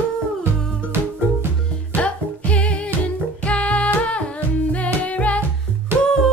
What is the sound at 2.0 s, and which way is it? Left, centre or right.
Music, left.